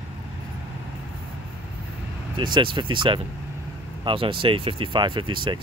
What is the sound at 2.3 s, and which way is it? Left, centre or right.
Speech, centre.